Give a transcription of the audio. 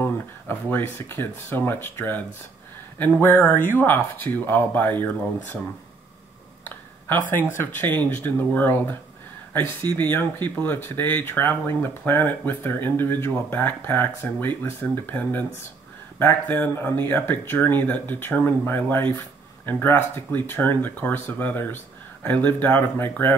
A voice a kid so much dreads. And where are you off to all by your lonesome? How things have changed in the world. I see the young people of today traveling the planet with their individual backpacks and weightless independence. Back then, on the epic journey that determined my life and drastically turned the course of others, I lived out of my